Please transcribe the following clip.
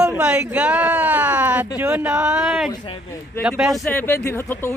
Oh my God! Junard! The best. 24/7, di natutulog.